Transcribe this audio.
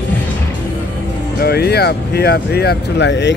No, he up to like 8.